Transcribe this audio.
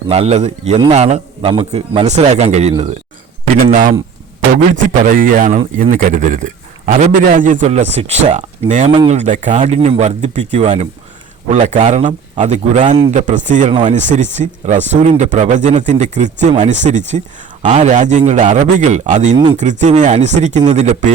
നല്ലത് എന്നാണ് നമുക്ക് മനസ്സിലാക്കാൻ കഴിയുന്നത്. പിന്നെ നാം പുകഴ്ത്തി പറയുകയാണ് എന്ന് കരുതരുത്. അറബി രാജ്യത്തുള്ള ശിക്ഷ നിയമങ്ങളുടെ കാഠിന്യം വർദ്ധിപ്പിക്കുവാനും ഉള്ള കാരണം അത് ഖുർആനിന്റെ പ്രസിദ്ധീകരണം അനുസരിച്ച്, റസൂലിന്റെ പ്രവചനത്തിന്റെ കൃത്യം അനുസരിച്ച് ആ രാജ്യങ്ങളുടെ അറബികൾ അത് ഇന്നും കൃത്യമായി അനുസരിക്കുന്നതിന്റെ.